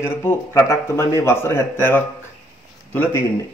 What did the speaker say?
කරපු රටක් තමයි මේ වසර 70ක් තුල තියෙන්නේ.